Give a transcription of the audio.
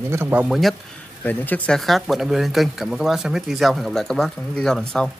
Những cái thông báo mới nhất về những chiếc xe khác bọn em đưa lên kênh. Cảm ơn các bác xem hết video, hẹn gặp lại các bác trong những video lần sau.